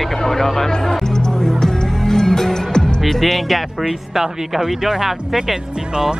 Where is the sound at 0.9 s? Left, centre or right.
Centre.